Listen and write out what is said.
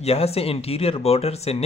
यहाँ से interior border से।